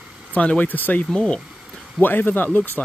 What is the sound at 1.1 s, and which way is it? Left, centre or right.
Speech, centre.